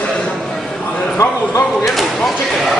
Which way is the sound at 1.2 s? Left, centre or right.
Left.